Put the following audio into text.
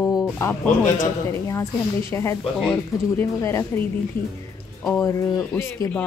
आप माहौल चेक करें। यहाँ से हमने शहद और खजूरें वगैरह ख़रीदी थी और उसके बाद।